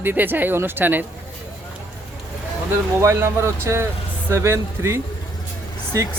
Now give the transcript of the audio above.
দিতে চাই অনুষ্ঠানের। আমাদের মোবাইল নাম্বার হচ্ছে 736।